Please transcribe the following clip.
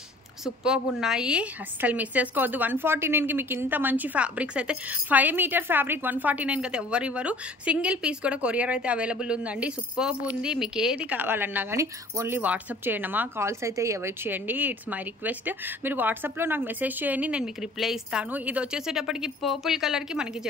Superb ఉన్నాయి, అస్సలు miss చేసుకోవద్దు. 149కి మీకు ఇంత మంచి ఫ్యాబ్రిక్స్ అయితే 5 మీటర్ ఫ్యాబ్రిక్ 149కి అయితే ఎవరు ఇవ్వరు. సింగిల్ పీస్ కూడా కొరియర్ అయితే అవైలబుల్ ఉందండి. సూపర్బ్ ఉంది. మీకు ఏది కావాలన్నా కానీ ఓన్లీ వాట్సాప్ చేయండి అమ్మా, కాల్స్ అయితే అవాయిడ్ చేయండి. It's my request. మీరు వాట్సాప్లో నాకు మెసేజ్ చేయండి, నేను మీకు రిప్లై ఇస్తాను. ఇది వచ్చేసేటప్పటికి పర్పుల్ కలర్కి మనకి.